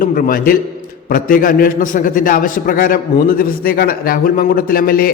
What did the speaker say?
റിമാൻഡിൽ. പ്രത്യേക അന്വേഷണ സംഘത്തിന്റെ ആവശ്യപ്രകാരം 3 ദിവസത്തേക്കാണ് രാഹുൽ മാങ്കൂട്ടത്തിൽ MLA.